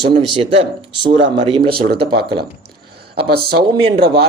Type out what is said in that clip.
சொன்ன விஷயத்தை சூரா மரியம்ல சொல்றதை பார்க்கலாம். அப்ப சௌம் என்ற